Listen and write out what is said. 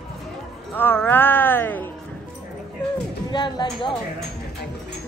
All right. You gotta let go.